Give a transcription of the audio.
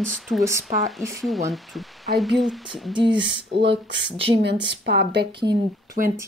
To a spa if you want to. I built this Luxe Gym and Spa back in